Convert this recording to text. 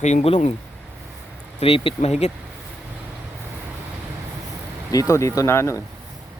Yung gulong eh. 3 feet mahigit. Dito na ano eh.